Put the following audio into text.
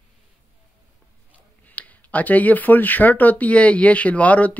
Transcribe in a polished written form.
अच्छा, ये full shirt होती है, ये शलवार होती।